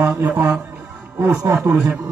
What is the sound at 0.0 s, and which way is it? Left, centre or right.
Speech, right.